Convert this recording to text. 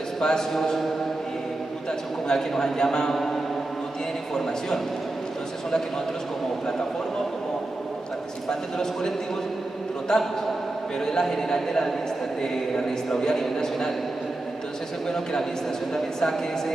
Espacios, Junta de Acción Comunal que nos han llamado, no tienen información. Entonces son las que nosotros como plataforma, como participantes de los colectivos, rotamos, pero es la general de la registraduría a nivel nacional. Entonces es bueno que la administración también saque ese